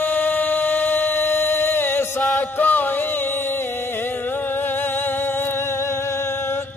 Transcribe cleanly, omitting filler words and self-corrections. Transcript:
سا کوئی۔